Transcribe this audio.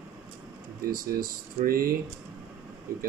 This is 3. You can